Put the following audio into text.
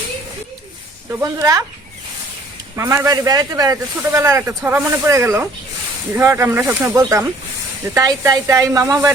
তো বন্ধুরা, মামার বাড়ি বেড়াতে বেড়াতে ছোটবেলার একটা ছড়া মনে পড়ে গেল। ছড়াটা আমরা সবসময় বলতাম যে তাই তাই তাই মামা বাড়ি।